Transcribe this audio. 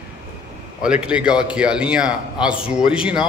Olha que legal aqui, a linha azul original.